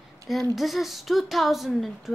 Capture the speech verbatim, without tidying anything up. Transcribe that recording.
Then this is two thousand twelve.